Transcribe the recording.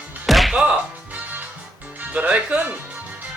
แล้วก็ เกิดอะไรขึ้น